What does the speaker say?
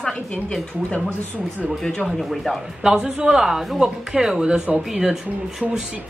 上一点点图腾或是数字，我觉得就很有味道了。老实说啦，如果不 care 我的手臂的粗细。